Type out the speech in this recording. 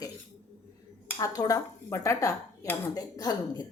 हा थोडा बटाटा यामध्ये घालून घेते.